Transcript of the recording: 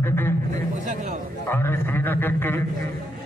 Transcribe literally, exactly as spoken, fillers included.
और इस यूनाइटेड के।